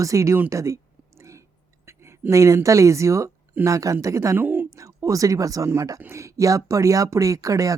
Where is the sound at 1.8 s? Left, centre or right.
Right.